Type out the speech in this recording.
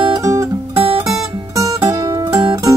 (no speech)